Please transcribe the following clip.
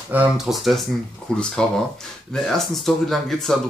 Trotz dessen, cooles Cover. In der ersten Storyline geht es darum,